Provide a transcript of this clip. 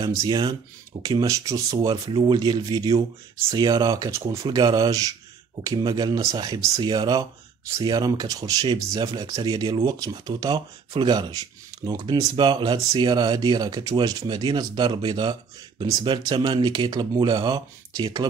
مزيان. وكما شفتوا الصور في الأول ديال الفيديو، السيارة كتكون في الكراج، وكما قال لنا صاحب السيارة، السيارة ما كتخرجش بزاف، الأكثرية ديال الوقت محطوطة في الكراج. donc بالنسبة لهاد السيارة هذه راه كتواجد في مدينة الدار البيضاء. بالنسبة للثمن اللي كيطلب مولاها، تيطلب.